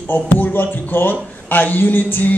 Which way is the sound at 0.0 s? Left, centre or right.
Left.